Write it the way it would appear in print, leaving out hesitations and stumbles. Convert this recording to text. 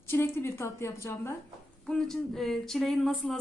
Çilekli bir tatlı yapacağım ben. Bunun için çileğin nasıl